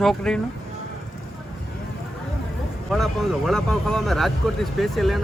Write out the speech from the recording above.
છોકરીનું. વડાપાવ, વડાપાવ ખાવા અમે રાજકોટથી સ્પેશિયલ.